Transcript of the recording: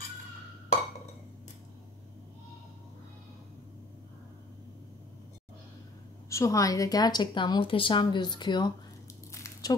Şu halde gerçekten muhteşem gözüküyor. Çok